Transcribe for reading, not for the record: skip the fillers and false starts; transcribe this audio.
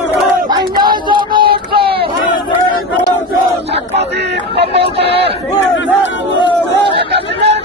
Manya jobab. Chakma.